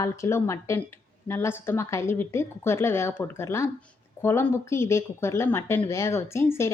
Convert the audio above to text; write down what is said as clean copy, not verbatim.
1/4 kilo mutton நல்லா சுத்தமாக கழுவிட்டு குக்கரில் வேக போட்டுக்கிறலாம். குழம்புக்கு இதே குக்கரில் மட்டன் வேக வச்சேன். சரி.